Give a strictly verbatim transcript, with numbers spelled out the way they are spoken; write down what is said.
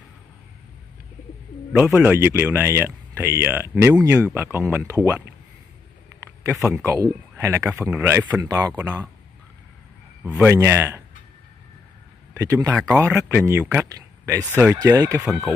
Đối với loại dược liệu này thì nếu như bà con mình thu hoạch cái phần củ hay là cái phần rễ phình to của nó về nhà thì chúng ta có rất là nhiều cách để sơ chế cái phần củ.